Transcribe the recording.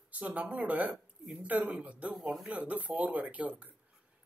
So நம்மளோட interval வந்து 1ல இருந்து 4 வரைக்கும் இருக்குது.